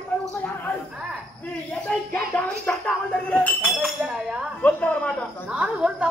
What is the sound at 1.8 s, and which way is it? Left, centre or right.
Speech, centre.